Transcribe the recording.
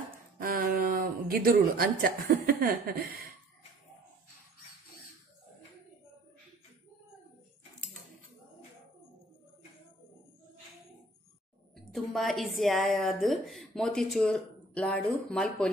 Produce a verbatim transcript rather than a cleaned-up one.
ಗಿದುರುಡು ಅಂಚ. ತುಂಬಾ ಈಸಿ ಆದ ಮೋತಿಚೂರ್ ಲಾಡು ಮಲ್ಪೊಲಿ.